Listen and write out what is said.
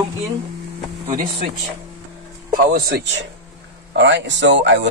Zoom in to this switch, power switch. Alright, so I will